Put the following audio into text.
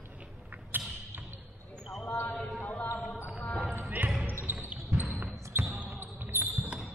走啦，你走啦，唔好等啦。